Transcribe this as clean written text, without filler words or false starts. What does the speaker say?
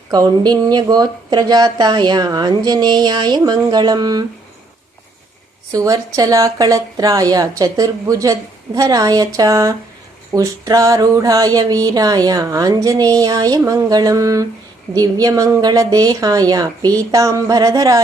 ಕೌಂಡಿನ್ಯಗೋತ್ರಜಾತಾಯ ಆಂಜನೇಯಾಯ ಮಂಗಳಂ. ಸುವರ್ಚಲಾಕಳತ್ರಾಯ ಚತುರ್ಭುಜಧರಾಯ ಚ ಉಷ್ಟ್ರಾರೂಢಾಯ ವೀರಾಯ ಆಂಜನೇಯಾಯ ಮಂಗಳಂ. ದಿವ್ಯಮಂಗಳದೇಹಾಯ ಪೀತಾಂಬರಧರಾಯ.